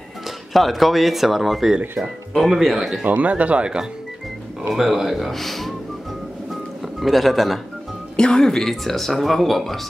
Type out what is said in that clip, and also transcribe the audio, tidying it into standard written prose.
Sä olet kovin itse varmaan fiiliksiä. On me vieläkin. On meillä tässä aikaa. On meillä aikaa. Mitä se tänään? Ihan hyvin itse asiassa, sä et vaan huomaa.